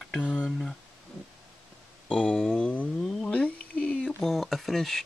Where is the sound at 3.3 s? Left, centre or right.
Left.